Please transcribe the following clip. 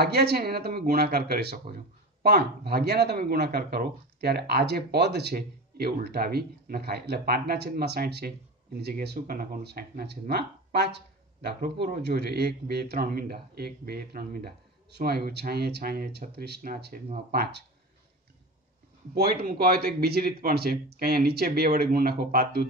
ભાગ્યા છે ને એના તમે ગુણાકાર કરી શકો છો, પણ ભાગ્યાના તમે ગુણાકાર કરો ત્યારે આ જે પદ છે એ ઉલટાવી નખાય. એટલે 5ના છેદમાં 60 છે એની જગ્યાએ શું કરી નાખવાનું? 60ના છેદમાં 5. દાખલો પૂરો. જોજો, 1 2 3 મીંડા, 1 2 3 મીંડા. શું આવ્યું? છાંયે છાંયે 36ના છેદમાં 5. પોઈન્ટ મૂકવા હોય તો એક બીજી રીત પણ છે કે અહીંયા નીચે 2 વડે ગુણ નાખો, 5 દુ.